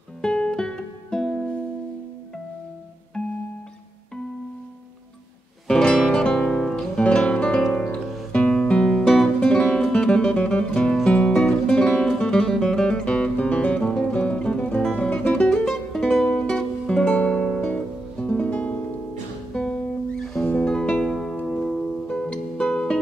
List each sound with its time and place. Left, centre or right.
0.2 s music: centre
5.7 s music: centre
7.0 s guitar: centre
8.3 s music: centre
8.9 s music: centre
9.4 s music: centre
15.6 s music: centre